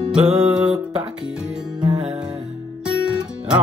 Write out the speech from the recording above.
Buck pocket knife.